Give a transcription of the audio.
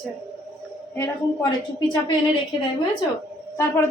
এরকম করে চুপি চাপে এনে রেখে দেয়, বুঝেছো? তারপরে।